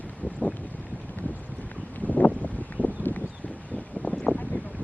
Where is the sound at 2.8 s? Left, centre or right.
Left.